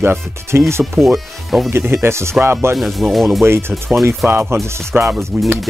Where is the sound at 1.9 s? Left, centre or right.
Right.